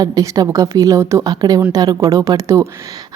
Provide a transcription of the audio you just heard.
డిస్టర్బ్గా feel అవుతూ అక్కడే ఉంటారు గొడవ పడుతూ.